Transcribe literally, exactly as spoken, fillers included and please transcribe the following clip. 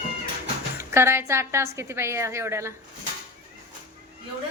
करायचा आठ तास किती बाई एवढ्याला? एवढ्या.